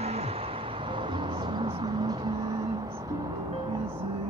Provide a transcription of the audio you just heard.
Son kez.